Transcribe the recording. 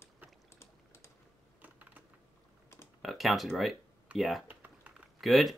That counted, right? Yeah. Good.